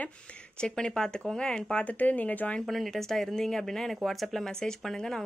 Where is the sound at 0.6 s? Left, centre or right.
Centre.